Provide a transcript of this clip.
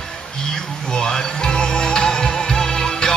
犹原无。